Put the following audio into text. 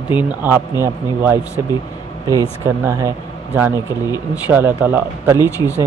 दिन आपने अपनी वाइफ से भी परहेज़ करना है जाने के लिए। इंशाअल्लाह ताला तली चीज़ें।